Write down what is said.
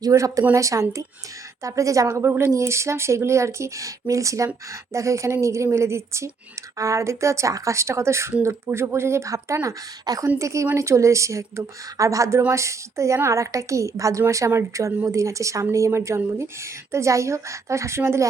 জীবনে সবথেকে মনে হয় শান্তি। তারপরে যে জামা কাপড়গুলো নিয়ে এসেছিলাম সেগুলোই আর কি মেলছিলাম। দেখো এখানে নিগড়ে মেলে দিচ্ছি। আর দেখতে পাচ্ছি আকাশটা কত সুন্দর, পুজো পুজো যে ভাবটা না এখন থেকেই মানে চলে এসেছে একদম। আর ভাদ্র মাস তো জানো আর একটা কি, ভাদ্র মাসে আমার জন্মদিন আছে, সামনেই আমার জন্মদিন। তো যাই হোক, তারপর শাশুড়ি মা দিল।